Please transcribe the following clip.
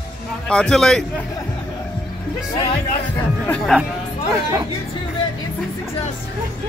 Too late. YouTube it, instant success.